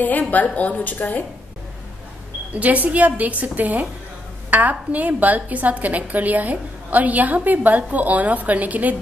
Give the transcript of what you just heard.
हैं bulb on हो चुका है। जैसे कि आप देख सकते हैं ऐप ने बल्ब के साथ कनेक्ट कर लिया है और यहाँ पे बल्ब को ऑन ऑफ करने के लिए।